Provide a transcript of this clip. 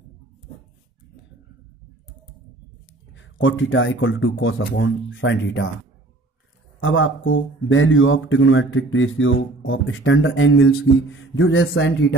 Cot theta equal to cos upon sin theta. अब आपको value of trigonometric ratio of standard angles की, जो जैसे साइन theta.